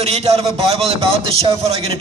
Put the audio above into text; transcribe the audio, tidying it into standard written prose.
Read out of a Bible about the shofar I'm going to.